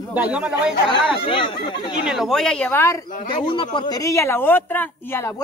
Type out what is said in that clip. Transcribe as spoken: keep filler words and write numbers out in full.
Yo me lo voy a encaramar así y me lo voy a llevar de una portería a la otra y a la vuelta.